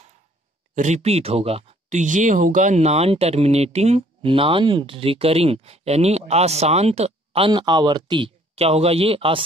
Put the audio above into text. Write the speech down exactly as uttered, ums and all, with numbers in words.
Repeat होगा। तो ये होगा non terminating non recurring, यानी अशांत अनआवर्ती। क्या होगा ये?